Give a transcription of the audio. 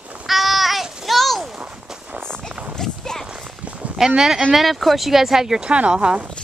No. It's a step. And then of course you guys have your tunnel, huh?